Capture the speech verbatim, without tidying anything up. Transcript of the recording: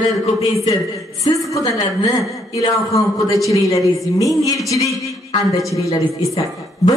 Ko'paysin. Siz qudalarni ilohim qudachiliklaringiz ming yilchilik, andachiliklaringiz esa.